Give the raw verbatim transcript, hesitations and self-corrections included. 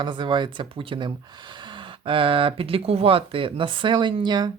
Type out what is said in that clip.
Називається Путіним, е, підлікувати населення.